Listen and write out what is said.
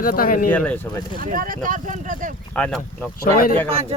সবাই। আর নাও, নাও, সবাই।